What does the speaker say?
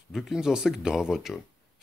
Դուք ինձ ասեք դավաճան։